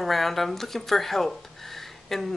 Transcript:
Around. I'm looking for help in